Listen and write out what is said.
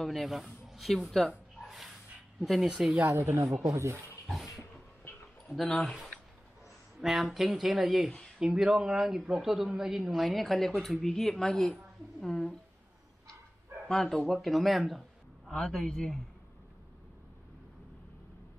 ꯅꯦꯕ ꯁꯤꯕꯨꯛꯇ ꯏꯟꯇꯔꯅꯦꯠꯁꯦ ꯌꯥꯗꯗꯅꯕꯀꯣ ꯍꯧꯖꯤꯛ। ꯑꯗꯨꯅ ꯃꯌꯥꯝ ꯊꯦꯡ ꯊꯦꯡꯅ ꯌꯦꯡꯕꯤꯔꯣ ꯉꯔꯥꯡꯒꯤ ꯕ꯭ꯂꯣꯛꯇꯣ ꯑꯗꯨꯝ ꯑꯩꯗꯤ ꯅꯨꯡꯉꯥꯏꯅꯦꯅ ꯈꯜꯂꯦ। ꯑꯩꯈꯣꯏ ꯊꯣꯏꯕꯤꯒꯤ ꯃꯥꯒꯤ ꯃꯥꯅ ꯇꯧꯕ ꯀꯩꯅꯣ ꯃꯌꯥꯝꯗꯣ ꯑꯥ ꯇꯧꯔꯤꯁꯦ।